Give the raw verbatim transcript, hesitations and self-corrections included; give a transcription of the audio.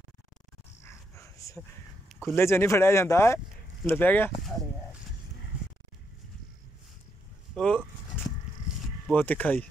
खुले च नहीं फड़िया जांदा, नप्पेआ गया। ओ बहुत तिक्खा ही।